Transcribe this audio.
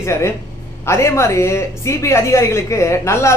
அதே மாதிரி சிபிஐ அதிகாரிகளுக்கு நல்லா.